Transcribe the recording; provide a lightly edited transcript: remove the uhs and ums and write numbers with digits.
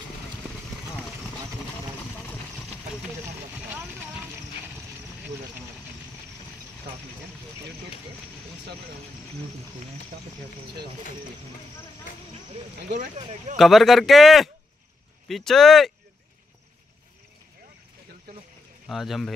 हाँ, 25.7, 2.7 में क्या? यूट्यूब पे, इंस्टा पे। यूट्यूब पे, इंस्टा पे। अंकुर भाई। कवर करके पीछे। चलो चलो। आज हम।